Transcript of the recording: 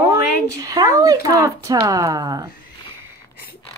Orange helicopter.